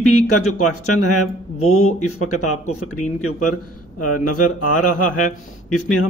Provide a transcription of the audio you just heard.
का जो क्वेश्चन है वो इस वक्त आपको स्क्रीन के ऊपर नजर आ रहा है। इसमें हम।